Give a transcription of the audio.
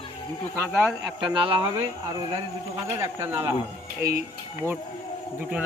দুটো কাঁদার একটা নালা হবে, আর ওধারে দুটো কাঁদার একটা নালা হবে, এই মোট দুটো।